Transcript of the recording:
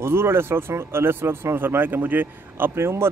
हुज़ूर अलैहिस्सलाम ने फरमाया कि मुझे अपनी उम्मत।